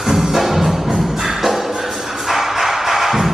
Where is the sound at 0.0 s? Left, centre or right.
Centre.